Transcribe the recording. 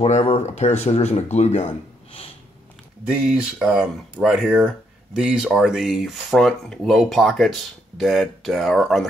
Whatever, a pair of scissors and a glue gun. These right here, these are the front low pockets that are on the